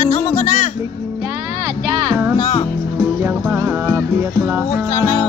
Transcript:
អមកណា ចា ចា។ ណោ យ៉ាងបាព្រាក្លា អូ ច្រើនណាស់។